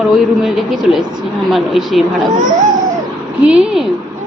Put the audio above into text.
ওই রুমে রেখে চলে এসেছি আমার ওই সেই ভাড়া ঘরে। কি?